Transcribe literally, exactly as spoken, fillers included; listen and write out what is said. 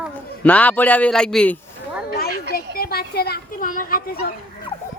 না পড়ে যাবি লাগবি। গাইস, দেখতে পাচ্ছেন রাত্রি মামার কাছে সব।